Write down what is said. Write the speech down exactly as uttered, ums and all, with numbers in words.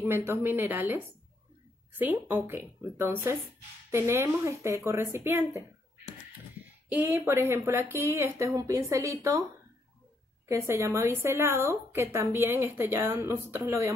Pigmentos minerales, ¿sí? Ok, entonces tenemos este ecorrecipiente. Y por ejemplo aquí este es un pincelito que se llama biselado, que también este ya nosotros lo habíamos